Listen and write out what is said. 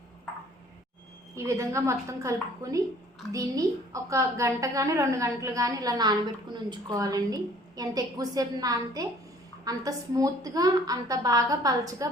ఈ విధంగా మొత్తం కలుపుకుని దీన్ని ఒక గంట కానీ 2 గంటలు కానీ ఇలా నానబెట్టుకుని ఉంచుకోవాలండి. ఎంత ఎక్కువసేపు నానితే అంత స్మూత్గా, అంత బాగా పలచగా.